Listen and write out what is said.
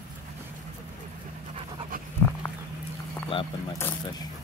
Flapping like a fish.